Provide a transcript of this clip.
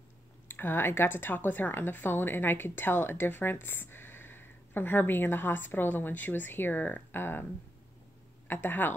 I got to talk with her on the phone, and I could tell a difference from her being in the hospital than when she was here at the house.